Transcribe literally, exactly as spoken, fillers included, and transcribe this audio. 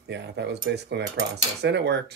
Yeah, that was basically my process, and it worked.